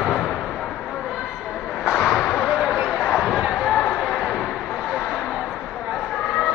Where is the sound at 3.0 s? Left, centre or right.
Centre.